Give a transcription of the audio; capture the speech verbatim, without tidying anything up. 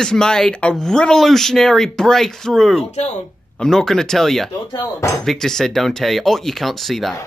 Made a revolutionary breakthrough. Don't tell him. I'm not gonna tell you. Don't tell him. Victor said don't tell you. Oh, you can't see that.